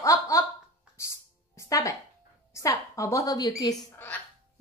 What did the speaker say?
Up, up. Stop it. Stop. Oh, both of you kiss.